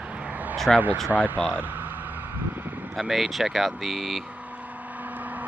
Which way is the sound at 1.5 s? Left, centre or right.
Right.